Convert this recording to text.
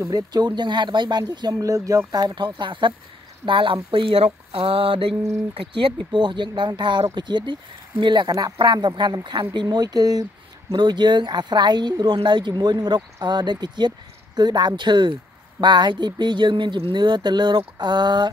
ជម្រាបជូនចឹងហេតុអ្វីបានជាខ្ញុំលើកយកតែវត្ថុស័ក្តិសិទ្ធិដែលអំពីរុក្ខដេញខជាតិពីព្រោះយើងដឹងថារុក្ខជាតិនេះមានលក្ខណៈ5សំខាន់សំខាន់ទី1គឺមនុស្សយើងអាស្រ័យរស់នៅជាមួយនឹងរុក្ខដេញជាតិគឺដើមឈើបាទហើយទី2យើងមានជំនឿទៅលើរុក្ខ។